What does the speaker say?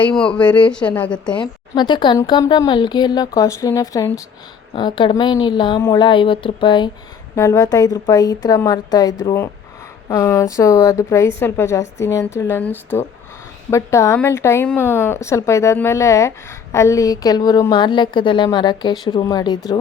Time variation ಆಗುತ್ತೆ. ಮತ್ತು ಕನಕಾಂಬ್ರ, ಮಲ್ಲಿಗೆ ಎಲ್ಲ ಕಾಸ್ಟ್ಲಿನೇ ಫ್ರೆಂಡ್ಸ್, ಕಡಿಮೆ ಏನಿಲ್ಲ. ಮೊಳ 50 ರೂಪಾಯಿ, 45 ರೂಪಾಯಿ ಈ ಥರ ಮಾರ್ತಾಯಿದ್ರು. ಸೊ ಅದು ಪ್ರೈಸ್ ಸ್ವಲ್ಪ ಜಾಸ್ತಿನೇ ಅಂತೇಳಿ ಅನ್ನಿಸ್ತು. ಬಟ್ ಆಮೇಲೆ ಟೈಮ್ ಸ್ವಲ್ಪ ಇದಾದಮೇಲೆ ಅಲ್ಲಿ ಕೆಲವರು ಮಾರು ಲೆಕ್ಕದಲ್ಲೇ ಮಾರೋಕ್ಕೆ ಶುರು ಮಾಡಿದರು.